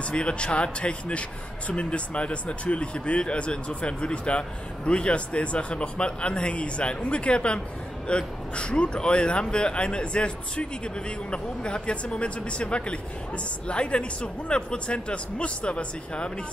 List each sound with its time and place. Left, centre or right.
0.0 s speech: left